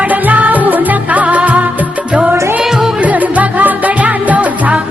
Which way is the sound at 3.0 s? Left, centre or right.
Right.